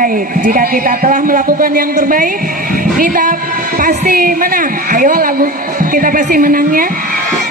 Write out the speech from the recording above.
Jika kita telah melakukan yang terbaik, kita pasti menang. Ayo lagu kita pasti menangnya.